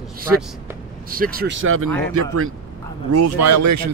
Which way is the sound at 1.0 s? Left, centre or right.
Right.